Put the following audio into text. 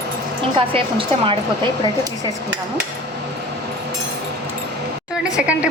ఇంకా సేపు ఉంచితే మాడిపోతాయి. ఇప్పుడైతే తీసేసుకుందాము. చూడండి, సెకండ్ ట్రిప్.